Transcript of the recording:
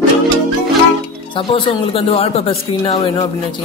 Suppose உங்களுக்கு வந்து wallpaper ஸ்க்ரீனாக வேணும் அப்படின்னு.